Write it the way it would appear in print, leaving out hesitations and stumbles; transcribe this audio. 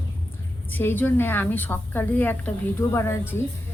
সেই জন্যে আমি সকালেই একটা ভিডিও বানাচ্ছি।